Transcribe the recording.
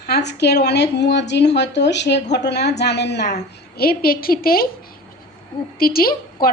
আজকের অনেক মুয়াজ্জিন হয়তো সে ঘটনা জানেন না। এ প্রেক্ষিতেই উক্তিটি করা।